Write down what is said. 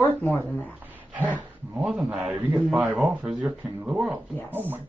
Worth more than that. Heck, more than that. If you get 5 offers, you're king of the world. Yes. Oh my.